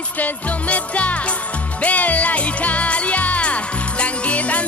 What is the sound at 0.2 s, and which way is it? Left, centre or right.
Music, left.